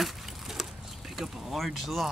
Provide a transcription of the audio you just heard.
Pick up a large log.